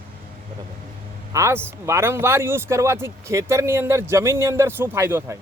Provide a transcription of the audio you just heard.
બરાબર. આ વારંવાર યુઝ કરવાથી ખેતરની અંદર, જમીનની અંદર શું ફાયદો થાય?